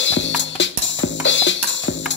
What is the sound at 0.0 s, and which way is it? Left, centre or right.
Music, left.